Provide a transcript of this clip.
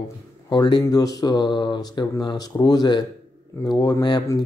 Holding जो उसके अपना स्क्रूज है वो मैं अपनी।